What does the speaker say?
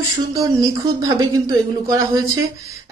সুন্দর নিখুঁতভাবে কিন্তু এগুলো করা হয়েছে।